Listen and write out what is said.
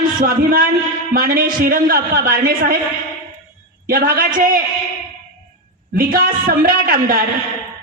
स्वाभिमान माननीय श्रीरंग अप्पा बारणे साहेब, या भागाचे विकास सम्राट आमदार.